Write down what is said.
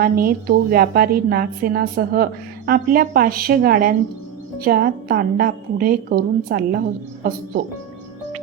तो व्यापारी नागसेनासह आपल्या 500 गाड्यांचा तांडा पुढे करून चालला असतो.